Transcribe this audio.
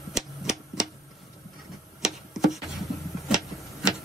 (no speech)